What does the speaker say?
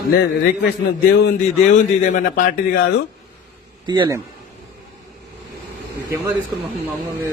లేదు, రిక్వెస్ట్ మేము దేవుంది, ఇదేమన్నా పార్టీది కాదు, తీయలేం. కెమెరా తీసుకుని మా అమ్మ.